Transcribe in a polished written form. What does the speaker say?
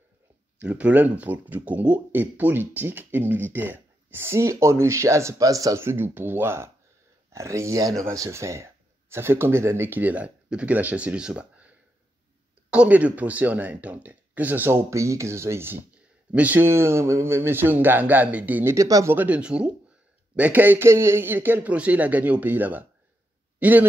Le problème du Congo est politique et militaire. Si on ne chasse pas Sassou du pouvoir, rien ne va se faire. Ça fait combien d'années qu'il est là, depuis qu'il a chassé Lissouba? Combien de procès on a intenté? Que ce soit au pays, que ce soit ici. Monsieur Nganga Amédée n'était pas avocat de Ntsourou? Mais quel procès il a gagné au pays là-bas? Il est